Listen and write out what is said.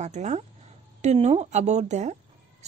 பார்க்கலாம். To know about the